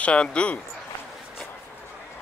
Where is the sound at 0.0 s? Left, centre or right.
Centre.